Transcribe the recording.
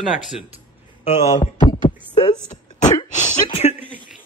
An accent. Poop says to shit.